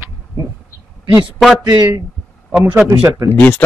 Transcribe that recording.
Prin spate a mușcat un șarpele. Din.